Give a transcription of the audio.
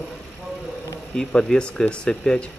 И подвеска SC5.